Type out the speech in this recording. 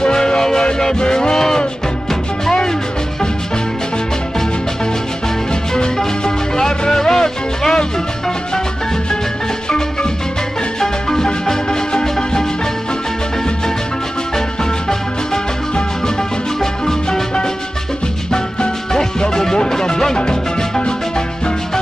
Pueda bailar mejor. ¡Ay! Arrebato, dale. Cosa como Morgan Blanco.